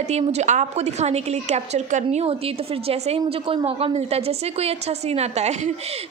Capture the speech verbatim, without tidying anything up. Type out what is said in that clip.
है, मुझे आपको दिखाने के लिए कैप्चर करनी होती है। तो फिर जैसे ही मुझे कोई मौका मिलता है, जैसे कोई अच्छा सीन आता है।